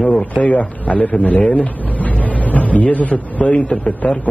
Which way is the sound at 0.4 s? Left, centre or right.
Left.